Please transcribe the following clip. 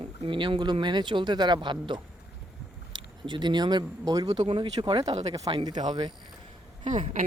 নিয়মগুলো মেনে চলতে তারা বাধ্য। যদি নিয়মের বহির্ভূত কোনো কিছু করে তাহলে তাকে ফাইন দিতে হবে। হ্যাঁ।